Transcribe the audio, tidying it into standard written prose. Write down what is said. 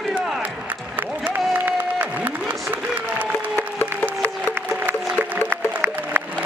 Okada.